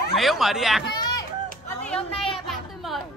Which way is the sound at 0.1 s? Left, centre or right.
Centre.